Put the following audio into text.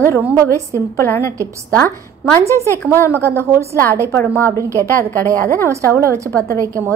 ரொம்பவே சிம்பிளான டிப்ஸ் தான். மஞ்சள் சேர்க்கும் போது நமக்கு அந்த ஹோல்ஸில் அடைப்படுமா அப்படின்னு கேட்டால் அது கிடையாது. நம்ம ஸ்டவ்வில் வச்சு பற்ற வைக்கும் போது.